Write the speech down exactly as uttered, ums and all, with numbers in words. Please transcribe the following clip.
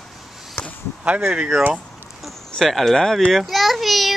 Hi, baby girl. Say, I love you. Love you.